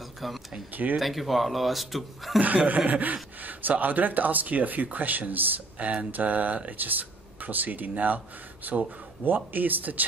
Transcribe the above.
Welcome. Thank you. Thank you for allowing us to. So I would like to ask you a few questions, and it's just proceeding now. So what is the